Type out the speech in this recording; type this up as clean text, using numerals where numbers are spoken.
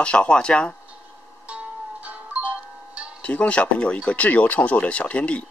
小画家，提供小朋友一个自由创作的小天地。